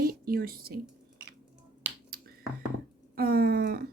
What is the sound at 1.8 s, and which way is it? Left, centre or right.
Finger snapping, right.